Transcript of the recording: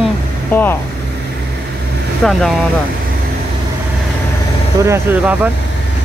化站彰化段，9点48分。